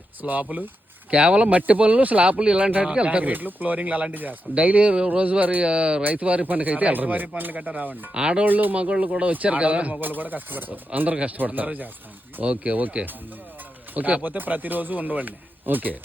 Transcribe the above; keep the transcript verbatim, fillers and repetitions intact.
స్లాపులు. కేవలం మట్టి పనులు, స్లాపులు ఇలాంటి వాటికి వెళ్తారు మీరు. కాంక్రీట్లు, ఫ్లోరింగ్లు అలాంటివి చేస్తాం. డైలీ రోజువారీ ఆ, రైతువారి పనికి అయితే వెళ్ళరు మీరు. వారి పనులు గట్టా రావండి. ఆడోళ్ళు మగోళ్ళు కూడా వచ్చారు కదా? మగవాళ్ళు కూడా కష్టపడతారు. అందరూ కష్టపడతారు. అందరూ చేస్తాం. Okay okay okay. కాకపోతే ప్రతిరోజు ఉండవండి. ఓకే.